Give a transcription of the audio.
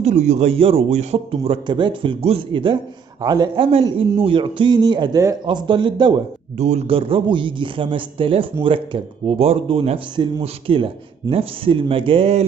فضلوا يغيروا ويحطوا مركبات في الجزء ده على أمل إنه يعطيني أداء أفضل للدواء. دول جربوا يجي 5000 مركب وبرضه نفس المشكلة، نفس المجال.